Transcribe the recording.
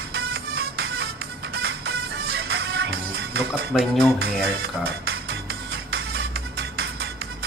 Look at my new haircut.